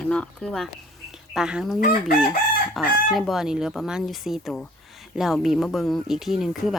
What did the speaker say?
เนาะคือว่า ปลาหางนกยูงบี ในบ่อนี่เหลือประมาณอยู่4ตัวแล้วบีมาเบิงอีกที่หนึ่งคือแบบ